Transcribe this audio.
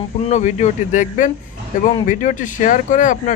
সম্পূর্ণ ভিডিওটি দেখবেন এবং ভিডিওটি শেয়ার করে আপনার।